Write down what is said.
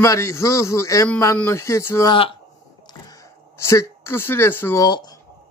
まり夫婦円満の秘訣は、セックスレスを。